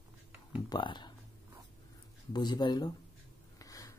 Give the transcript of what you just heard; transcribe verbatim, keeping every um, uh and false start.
ବାର। ବୁଝିପାରିଲ?